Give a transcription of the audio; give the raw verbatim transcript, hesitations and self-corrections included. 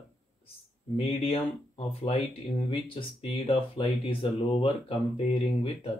Medium of light in which speed of light is lower comparing with.